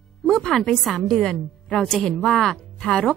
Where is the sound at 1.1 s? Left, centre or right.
Left.